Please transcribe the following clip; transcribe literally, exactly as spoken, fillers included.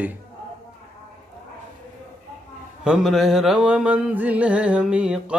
हम रह रव मंजिल है हमी।